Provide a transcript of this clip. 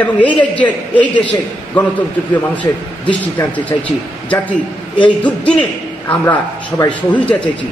এবং এই রাজ্যের, এই দেশের গণতন্ত্রপ্রিয় মানুষের দৃষ্টিতে আনতে চাইছি, যাতে এই দুর্দিনে আমরা সবাই সহযোগিতা চাইছি।